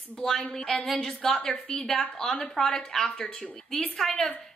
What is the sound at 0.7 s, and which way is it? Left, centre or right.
A woman's voice, centre.